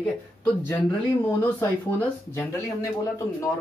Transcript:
ठीक है, तो जनरली मोनोसाइफोनस, जनरली हमने बोला तो